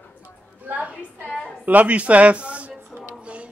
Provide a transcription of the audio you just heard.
Love you, Sass. Love you, Sass.